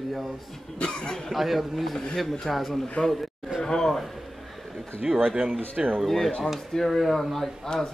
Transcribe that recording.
Videos. I heard the music to hypnotize on the boat. That's hard. Because you were right there on the steering wheel, weren't you? On the steering wheel, and like I was.